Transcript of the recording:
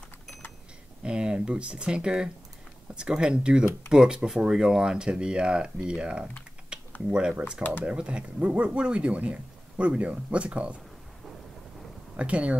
And boots to Tinker. Let's go ahead and do the books before we go on to the whatever it's called there. What the heck? What are we doing here? What are we doing? What's it called? I can't even